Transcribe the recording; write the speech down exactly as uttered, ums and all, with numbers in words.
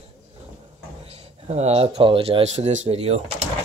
Uh, I apologize for this video.